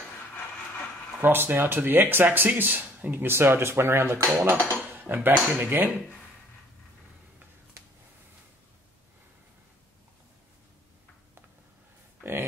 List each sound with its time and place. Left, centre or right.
1.2 s speech: right
4.4 s speech: right
12.2 s a sound: right